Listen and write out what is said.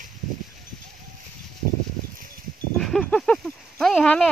มานี่หาแม่